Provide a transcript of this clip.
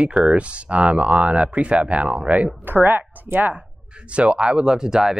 Speakers on a prefab panel, right? Correct, yeah. So I would love to dive